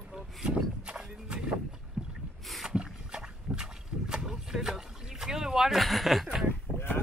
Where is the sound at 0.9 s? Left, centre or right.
Centre.